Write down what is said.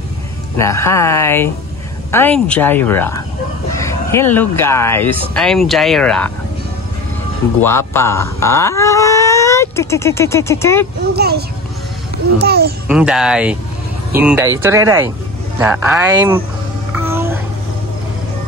Na hi, I'm Jaira. Hello guys, I'm Jaira. Guwapa. Ay! Inday. Inday. Inday. Inday. Ito rin, Day. Na I'm I.